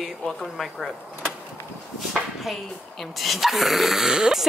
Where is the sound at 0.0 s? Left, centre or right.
Centre.